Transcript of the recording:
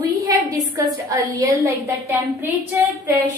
We have discussed earlier like the temperature, pressure.